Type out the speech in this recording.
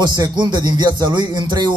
O secundă din viața lui în 3.